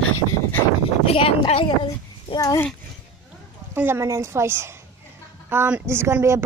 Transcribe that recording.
Okay, I'm gonna go. Yeah. This is at my nan's place. This is gonna be a.